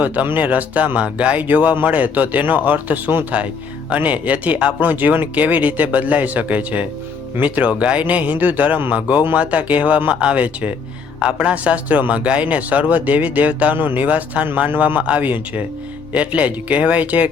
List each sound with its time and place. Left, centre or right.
0.0 s speech: right